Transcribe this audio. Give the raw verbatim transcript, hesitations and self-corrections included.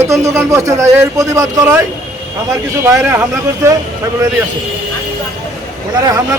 নতুন দোকান বসতে যায়, এর প্রতিবাদ করায় আমার কিছু ভাইরা হামলা করছে। সাইবুল এদিকে আসে, ওনারা হামলা।